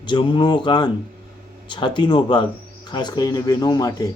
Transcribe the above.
જમણો કાન, છાતીનો ભાગ, ખાસ કરીને બહેનો માટે.